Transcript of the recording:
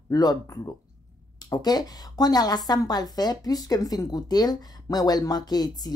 lòt dlo. Ok, kounye a la sa m pral fè, piske m fin goute l, mwen wè l manke ti.